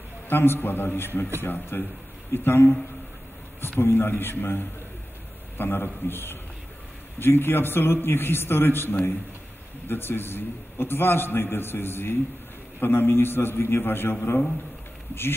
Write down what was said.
Tam składaliśmy kwiaty i tam wspominaliśmy pana rotmistrza. Dzięki absolutnie historycznej decyzji, odważnej decyzji pana ministra Zbigniewa Ziobro, dziś.